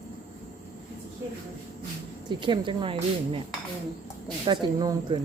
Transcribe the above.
สิเข้มเลย สิเข้มจังหน่อยดิแม่ แต่จริงนงเกิน